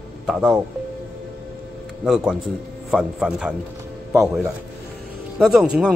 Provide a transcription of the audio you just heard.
打到那个管子反弹爆回来。那这种情况。